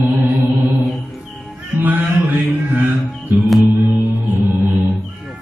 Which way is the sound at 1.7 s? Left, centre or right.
Right.